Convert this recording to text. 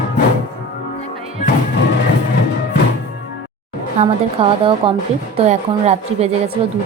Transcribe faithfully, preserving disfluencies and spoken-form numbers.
আমাদের খাওয়া দাওয়া কমপ্লিট। তো এখন রাত্রি বেজে গেছিলো দু।